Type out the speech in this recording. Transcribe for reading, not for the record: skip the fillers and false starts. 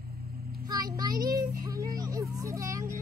Hi, my name is Henry, and today I'm going